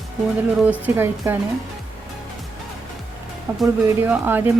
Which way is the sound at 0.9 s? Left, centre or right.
Centre.